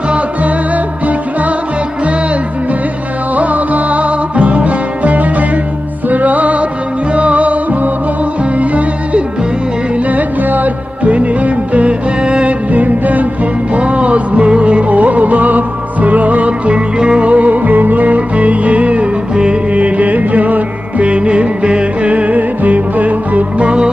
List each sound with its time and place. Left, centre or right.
3.3 s music: right
12.7 s music: right
13.7 s music: right
19.3 s music: right
19.7 s music: right
22.1 s music: right